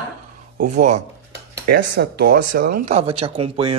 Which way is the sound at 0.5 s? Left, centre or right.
Right.